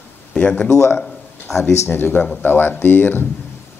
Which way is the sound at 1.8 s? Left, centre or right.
Left.